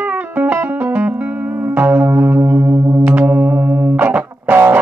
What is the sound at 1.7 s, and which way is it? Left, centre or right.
Music, right.